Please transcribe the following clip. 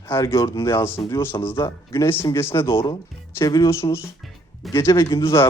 Her gördüğünde yansın diyorsanız da güneş simgesine doğru çeviriyorsunuz. Gece ve gündüz ayarları.